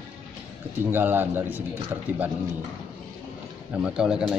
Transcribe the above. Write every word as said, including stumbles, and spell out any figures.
Ketinggalan dari segi ketertiban ini. Nah, maka oleh karena